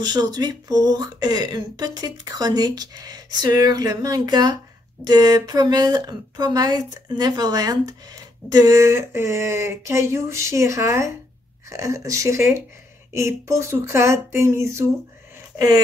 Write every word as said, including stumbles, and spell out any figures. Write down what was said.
Aujourd'hui pour euh, une petite chronique sur le manga de Promised Neverland de euh, Kaiu Shirai, Shirai et Posuka Demizu. Euh,